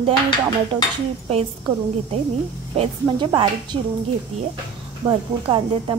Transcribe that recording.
कांदे आणि टोमॅटोची पेस्ट करून घेते मी. पेस्ट म्हणजे बारीक चिरून घेते आहे. भरपूर कांदे.